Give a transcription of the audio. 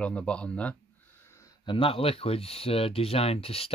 On the bottom there, and that liquid's designed to